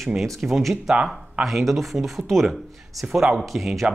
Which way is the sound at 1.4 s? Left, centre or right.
Centre.